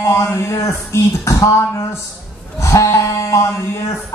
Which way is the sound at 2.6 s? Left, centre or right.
Left.